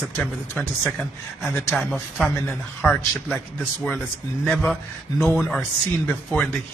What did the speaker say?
September the 22nd, and the time of famine and hardship like this world has never known or seen before in the